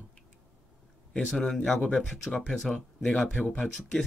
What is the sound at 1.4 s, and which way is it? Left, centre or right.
Speech, centre.